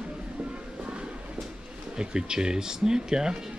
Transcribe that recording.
E que tchèsne, que.